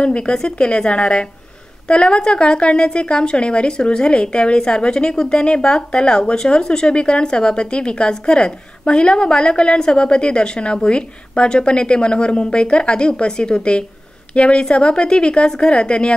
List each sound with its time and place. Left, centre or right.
0.0 s a woman's voice: centre